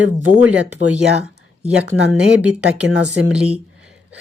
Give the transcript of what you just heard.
Воля Твоя, як на небі, так і на землі.